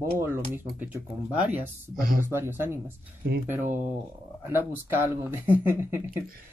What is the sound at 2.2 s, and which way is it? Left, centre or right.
Speech, centre.